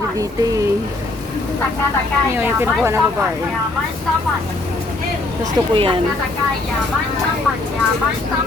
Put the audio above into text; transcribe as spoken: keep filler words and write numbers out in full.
Dito eh. Ayun, yung kinukuha ng babae. Gusto ko yan.